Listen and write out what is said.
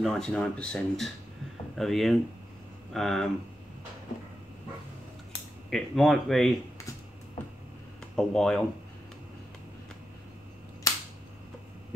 99% of you. It might be a while.